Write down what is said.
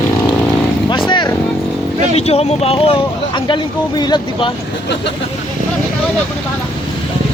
Master! Na-videohan mo ba ako? Ang galing ko umilag, di ba?